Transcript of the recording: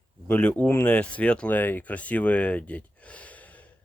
Были умные, светлые и красивые дети.